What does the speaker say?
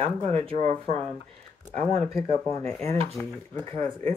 I'm going to draw from, I want to pick up on the energy because